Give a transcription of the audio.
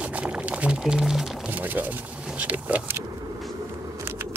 Oh my god, 맛있겠다.